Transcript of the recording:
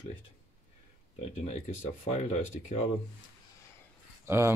Schlecht. Da hinten in der Ecke ist der Pfeil, da ist die Kerbe.